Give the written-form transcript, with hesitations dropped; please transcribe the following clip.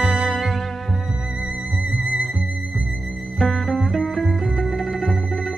(no speech)